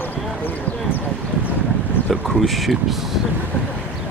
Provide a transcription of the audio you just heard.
The cruise ships.